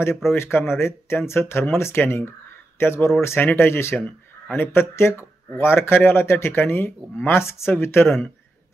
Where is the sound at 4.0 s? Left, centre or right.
Left.